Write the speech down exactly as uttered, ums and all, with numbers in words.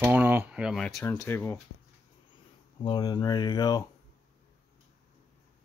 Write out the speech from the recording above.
Phono. I got my turntable loaded and ready to go.